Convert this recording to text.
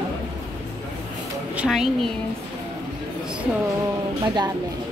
Chinese. So, madami.